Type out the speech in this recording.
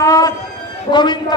Govinda.